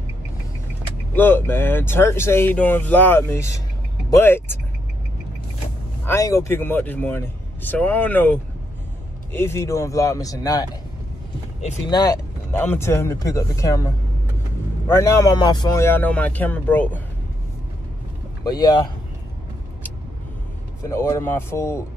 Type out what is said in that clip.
Look, man, Turk say he doing Vlogmas, but I ain't gonna pick him up this morning. So I don't know if he doing Vlogmas or not. If he not, I'm gonna tell him to pick up the camera. Right now I'm on my phone. Y'all know my camera broke. But yeah, finna order my food.